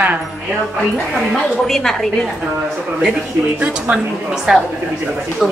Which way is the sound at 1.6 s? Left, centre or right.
Centre.